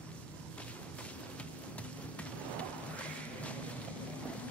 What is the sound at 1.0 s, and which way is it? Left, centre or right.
Music, left.